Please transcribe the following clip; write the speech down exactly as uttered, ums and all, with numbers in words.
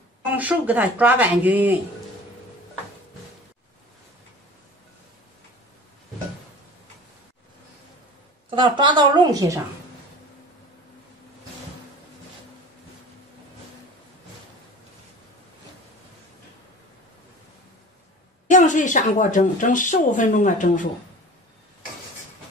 用手给它抓拌均匀。给它抓到笼屉上。凉水上锅蒸，蒸十五分钟啊，蒸熟。